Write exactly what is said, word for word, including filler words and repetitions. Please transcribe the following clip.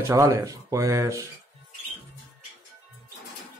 Chavales, pues.